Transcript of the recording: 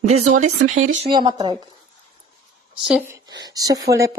Désolée، سمحي لي شوية مطرق. شوفي شوفوا les.